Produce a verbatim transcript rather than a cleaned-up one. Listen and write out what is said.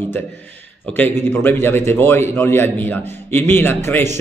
Ok, quindi i problemi li avete voi, non li ha il Milan. Il Milan cresce.